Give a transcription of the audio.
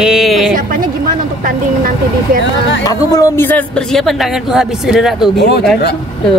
Persiapannya gimana untuk tanding nanti di Vietnam? Aku belum bisa persiapan, tanganku habis cedera tuh biru kan. Tuh.